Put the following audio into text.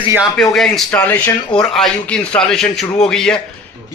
यहाँ पे हो गया इंस्टॉलेशन और आयु की इंस्टॉलेशन शुरू हो गई है।